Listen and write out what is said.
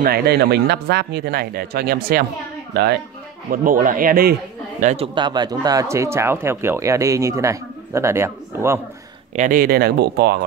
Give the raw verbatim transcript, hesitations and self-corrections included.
Này, đây là mình lắp ráp như thế này để cho anh em xem. Đấy, một bộ là e đê. Đấy, chúng ta và chúng ta chế cháo theo kiểu e đê như thế này, rất là đẹp đúng không? e đê đây là cái bộ cò của.